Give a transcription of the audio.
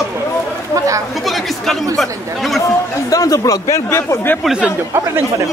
Ku bëgg a gis kanamu Barth, ñëwal fii. Dans the block benn bee police lañ jëm, après nañ fa dem.